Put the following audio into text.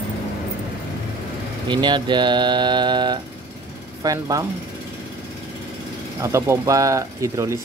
Ini ada fan pump atau pompa hidrolis.